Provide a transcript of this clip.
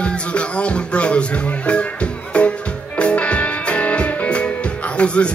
Of the Allman Brothers, you know. I was listening.